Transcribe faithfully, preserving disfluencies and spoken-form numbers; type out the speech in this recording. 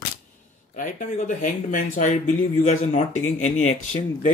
Right now we got the Hanged Man, so I believe you guys are not taking any action. There